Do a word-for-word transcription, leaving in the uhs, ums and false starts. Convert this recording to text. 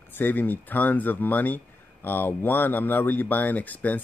Saving me tons of money. Uh, one, I'm not really buying expensive.